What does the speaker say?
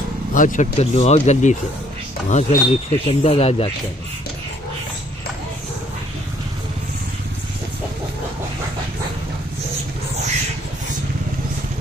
आओ छोटकन्नू आओ जल्दी से, वहाँ से रिक्शे के अंदर आ जाते हैं।